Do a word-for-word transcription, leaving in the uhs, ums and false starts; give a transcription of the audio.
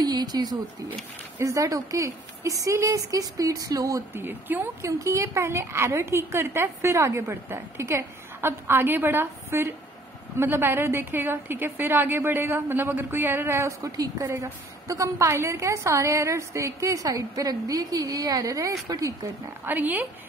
ये चीज होती है। Is that okay? इसीलिए इसकी स्पीड स्लो होती है। क्यों? क्योंकि ये पहले एरर ठीक करता है, फिर आगे बढ़ता है, ठीक है। अब आगे बढ़ा, फिर मतलब एरर देखेगा, ठीक है, फिर आगे बढ़ेगा, मतलब अगर कोई एरर आया उसको ठीक करेगा। तो कंपाइलर क्या है, सारे एरर्स देख के साइड पे रख दिए कि ये एरर है, इसको ठीक करना है, और ये।